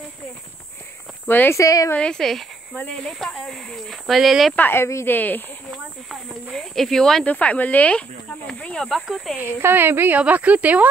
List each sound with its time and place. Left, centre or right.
1.2 s speech: left
1.5 s speech: left
2.0 s speech: centre
4.6 s speech: left
6.5 s speech: centre
7.2 s speech: left; by 9.4 s centre
9.4 s speech: right
10.1 s speech: centre